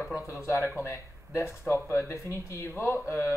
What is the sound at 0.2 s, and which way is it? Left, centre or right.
Speech, left.